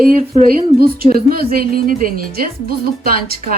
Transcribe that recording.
Airfryer'ın buz çözme özelliğini deneyeceğiz. Buzluktan çıkar.